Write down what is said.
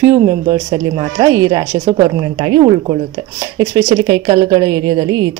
Few ಮೆಂಬರ್ಸಲ್ಲಿ ಮಾತ್ರ ಈ rashes ಪರ್ಮನೆಂಟಾಗಿ ಉಳ್ಕೊಳ್ಳುತ್ತೆ. Especially ಕೈಕಾಲುಗಳ ಏರಿಯಾದಲ್ಲಿ ಈ.